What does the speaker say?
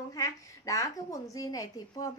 Luôn ha. Đó, cái quần jean này thì form.